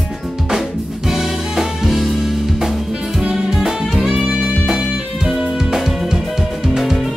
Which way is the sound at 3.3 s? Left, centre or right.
Centre.